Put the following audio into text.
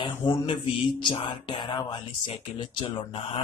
میں ہن وی چار ٹائراں والی سائیکل چلاؤندا ہاں۔